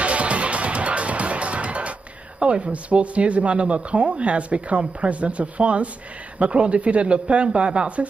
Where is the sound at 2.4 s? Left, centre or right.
Right.